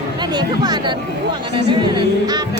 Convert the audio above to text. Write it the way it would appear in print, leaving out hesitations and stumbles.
นั่นนี่คือว่าอันนั้นพ่วงอันนั้นนั่นอาบ